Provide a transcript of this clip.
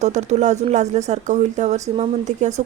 तर तुला अजून लाजल्यासारखं होईल. त्यावर सीमा म्हणते की असं.